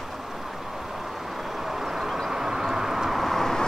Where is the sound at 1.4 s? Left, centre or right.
Centre.